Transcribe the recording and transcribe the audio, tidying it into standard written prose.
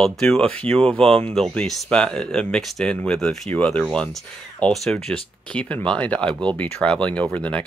I'll do a few of them. They'll be mixed in with a few other ones. Also, just keep in mind, I will be traveling over the next